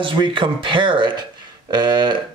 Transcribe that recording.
As we compare it